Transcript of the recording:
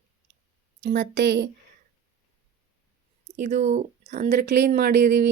ಮತ್ತು ಇದು ಅಂದರೆ ಕ್ಲೀನ್ ಮಾಡಿದ್ದೀವಿ.